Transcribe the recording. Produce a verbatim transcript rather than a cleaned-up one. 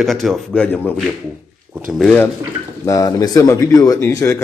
Kati ya wafugaji ambao wamekuja kutembelea, na nimesema video nilishaweka.